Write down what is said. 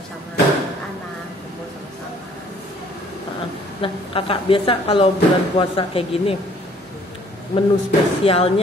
Sama anak-anak, kumpul sama-sama. Nah, kakak biasa kalau bulan puasa kayak gini, menu spesialnya.